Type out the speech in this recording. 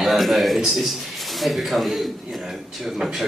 No, it's they've become, you know, two of my closest.